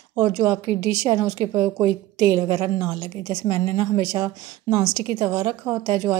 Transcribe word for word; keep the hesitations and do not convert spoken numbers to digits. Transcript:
और जो आपकी डिश है ना उसके ऊपर कोई तेल वगैरह ना लगे। जैसे मैंने ना हमेशा नॉन स्टिकी तवा रखा होता है जो।